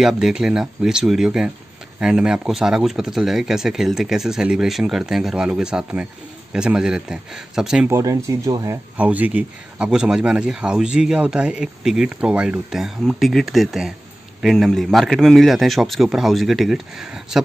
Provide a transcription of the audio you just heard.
आप देख लेना इस वीडियो के एंड में आपको सारा कुछ पता चल जाएगा, कैसे खेलते, कैसे सेलिब्रेशन करते हैं घर वालों के साथ में, कैसे मज़े लेते हैं। सबसे इंपॉर्टेंट चीज़ जो है हाउजी की, आपको समझ में आना चाहिए। हाउजी क्या होता है, एक टिकट प्रोवाइड होते हैं, हम टिकट देते हैं रेंडमली, मार्केट में मिल जाते हैं शॉप्स के ऊपर हाउजी के टिकट। सब।